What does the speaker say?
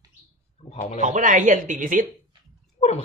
กูเผามาเลย เผาไม่ได้ไอ้เหี้ยติด resist กูทำ